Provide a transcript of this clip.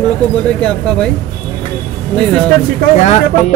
लोग को बोल रहे कि आपका भाई नहीं रहा। क्या?